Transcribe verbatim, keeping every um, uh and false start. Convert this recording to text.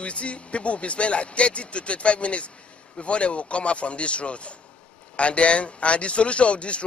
We see people will be spending like thirty to twenty-five minutes before they will come out from this road. And then, and the solution of this road.